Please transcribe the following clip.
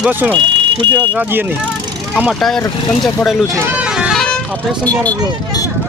બસનો ગુજરાત રાજ્યની. આમાં ટાયર પંચર પડેલું છે. આ પેસેન્જરો જો.